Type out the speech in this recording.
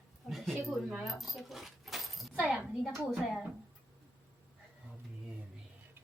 ဟုတ်တယ်ရှစ်ခုဒီမှာရောရှစ်ခုဆက်ရမယ်ဒီတစ်ခုကိုဆက်ရတော့ ဟုတ်ပြီ။